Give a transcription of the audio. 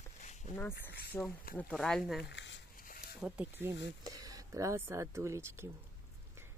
У нас все натуральное. Вот такие мы красотулечки.